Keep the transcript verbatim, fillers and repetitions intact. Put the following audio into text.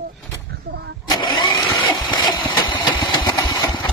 (no speech)